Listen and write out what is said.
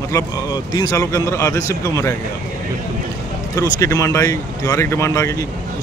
मतलब 3 सालों के अंदर आधे से भी कम रह गया। फिर उसकी डिमांड आई, त्योहार की डिमांड आ गई।